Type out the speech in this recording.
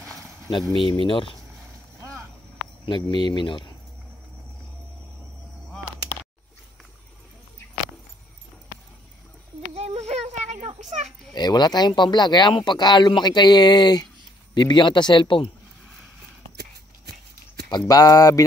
Nagmiminor. Nagmiminor. Bigay mo lang sa akin yung isa. Eh, wala tayong pamblog. Kaya mo pagka lumaki kay eh, bibigyan kita cellphone. Pag ba